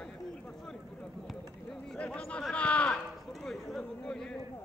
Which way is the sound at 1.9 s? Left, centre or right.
Centre.